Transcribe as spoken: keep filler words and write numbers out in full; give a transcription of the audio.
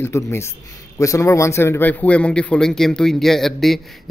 Iltutmish. Question number one seventy five who among the following came to India at the